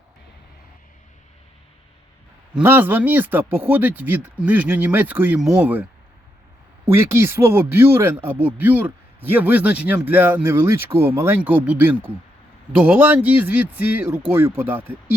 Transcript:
Назва міста походить від нижньонімецької мови, у якій слово бюрен або бюр є визначенням для невеличкого маленького будинку. До Голландії звідси рукою подати.